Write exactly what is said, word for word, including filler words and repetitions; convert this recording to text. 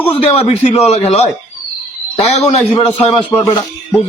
যদি আমার বিক্রি লওয়া খেলা হয়, টাকা কোন আইসি বেটা ছয় মাস পর বেটা।